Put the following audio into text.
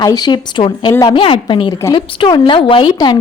I shape stone எல்லாமே add பண்ணியிருக்கேன். Clip ஸ்டோன்ல white and